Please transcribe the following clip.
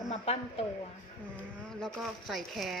มาปั้นตัว อ๋อแล้วก็ใส่แข